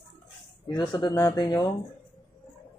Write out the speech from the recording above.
Isusunod natin yung